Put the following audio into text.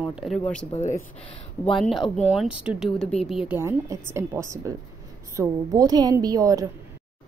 Not reversible. If one wants to do the baby again, it's impossible. So both A and B or.